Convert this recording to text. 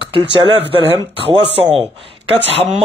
3000 درهم، 300 كتحمق.